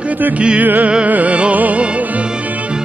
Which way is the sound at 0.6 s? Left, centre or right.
Right.